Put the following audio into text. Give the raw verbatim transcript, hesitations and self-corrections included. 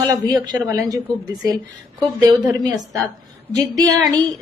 तुम्हाला व्ही अक्षरवाल्यांची खूप दिसेल. खूप देवधर्मी असतात, जिद्दी आणि.